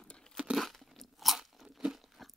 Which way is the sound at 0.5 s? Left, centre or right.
Centre.